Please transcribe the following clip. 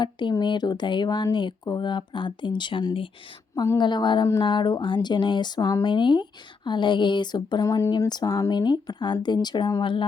కాబట్టి మీరు దైవాన్ని ఎక్కువగా ప్రార్థించండి. మంగళవారం నాడు ఆంజనేయ స్వామిని అలాగే సుబ్రహ్మణ్యం స్వామిని ప్రార్థించడం వల్ల.